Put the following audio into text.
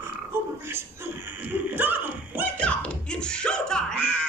Oh my gosh. Donald, wake up! It's showtime!